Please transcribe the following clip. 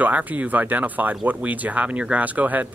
So after you've identified what weeds you have in your grass, go ahead,